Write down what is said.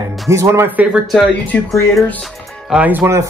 He's one of my favorite YouTube creators. He's one of the